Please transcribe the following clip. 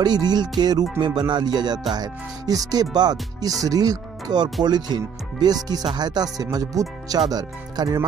बड़ी रील के रूप में बना लिया जाता है। इसके बाद इस रील और पॉलीथीन बेस की सहायता से मजबूत चादर का निर्माण।